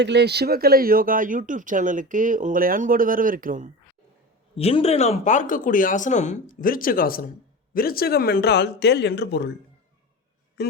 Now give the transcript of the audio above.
Sivakalai yoga YouTube சேனலுக்கு உங்களை அன்போடு வரவேற்கிறோம். இன்று நாம் பார்க்கக்கூடிய ஆசனம் விருச்சிகாசனம். விருச்சிகம் என்றால் தேள் என்று பொருள்.